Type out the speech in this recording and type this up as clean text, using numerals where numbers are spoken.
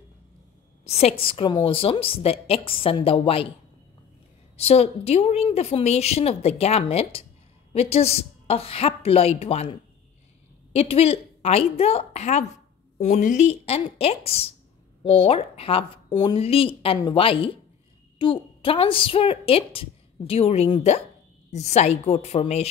sex chromosomes, the X and the Y. So during the formation of the gamete, which is a haploid one, it will either have only an X or have only an Y to transfer it during the zygote formation.